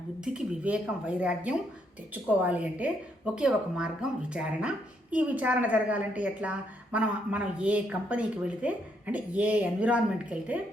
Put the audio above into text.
బుద్ధికి వివేకం, వైరాగ్యం తెచ్చుకోవాలి అంటే ఒకే ఒక మార్గం విచారణ. ఈ విచారణ జరగాలంటే ఎట్లా? మనం ఏ కంపెనీకి వెళితే, అంటే ఏ ఎన్విరాన్మెంట్కి వెళ్తే.